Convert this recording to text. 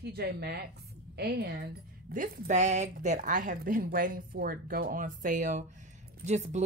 TJMaxx, and this bag that I have been waiting for to go on sale just blew